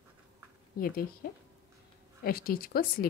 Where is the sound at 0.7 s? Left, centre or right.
Left.